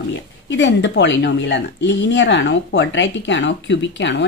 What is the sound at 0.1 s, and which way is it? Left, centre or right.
A woman's voice, left.